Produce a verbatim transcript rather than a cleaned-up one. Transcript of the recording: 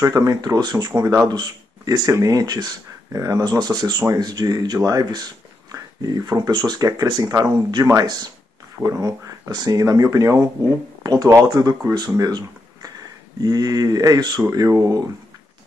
Também trouxe uns convidados excelentes é, nas nossas sessões de, de lives e foram pessoas que acrescentaram demais. Foram, assim, na minha opinião, o ponto alto do curso mesmo. E é isso, eu.